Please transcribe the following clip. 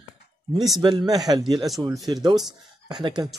بالنسبة للمحل ديال اثواب الفردوس، احنا.